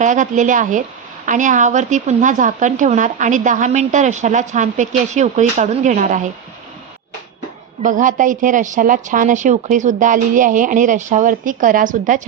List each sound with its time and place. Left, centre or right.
0.0 s a woman's voice: right
7.8 s a woman's voice: right